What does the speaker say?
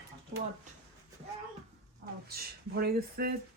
What? Ouch, ভরে গেছে।